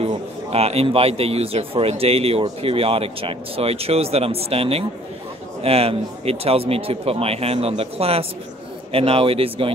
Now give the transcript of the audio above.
Invite the user for a daily or periodic check. So I chose that I'm standing. It tells me to put my hand on the clasp, and now it is going